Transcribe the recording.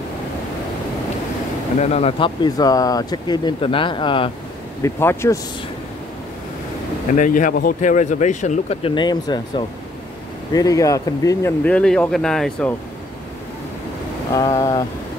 And then on the top is check-in internet departures. And then you have a hotel reservation. Look at your names. So really convenient, really organized. So.